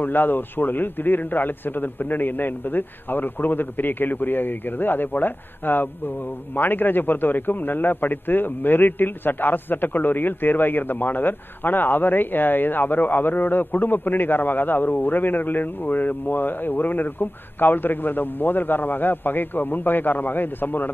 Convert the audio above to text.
இல்லாத ஒரு சூழலில் திடீரென்று அழைத்து சென்றதன் பின்னணி என்ன என்பது அவர்கள் குடும்பத்திற்கு பெரிய கேள்விக்குறியாக இருக்கிறது. அதே போல மாணிக்கராஜை பொறுத்த வரைக்கும் நல்லா படித்து மெரிட்டில் அரசு சட்டக்கல்லூரியில் தேர்வாகி இருந்த மாணவர். ஆனால் அவரோட குடும்ப பின்னணி காரணமாக, அதாவது அவர் உறவினருக்கும் காவல்துறைக்கும் இருந்த மோதல் காரணமாக, முன்பகை காரணமாக இந்த சம்பவம்.